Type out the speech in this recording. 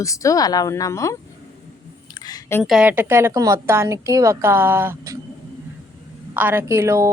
చూస్తూ అలా ఉన్నాము. ఇంకా ఎట్టకేలకు మొత్తానికి ఒక అరకిలో.